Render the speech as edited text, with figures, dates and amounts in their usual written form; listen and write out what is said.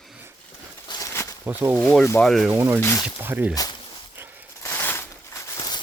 벌써 5월 말 오늘 28일.